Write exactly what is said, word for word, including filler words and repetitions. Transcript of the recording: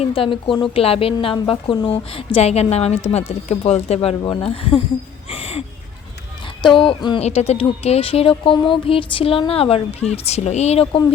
কিন্তু আমি কোনো ক্লাবের নাম বা কোনো জায়গার নাম আমি তোমাদেরকে বলতে পারবো না। তো এটাতে ঢুকে সেরকমও ভিড় ছিল না, আবার ভিড় ছিল এইরকম।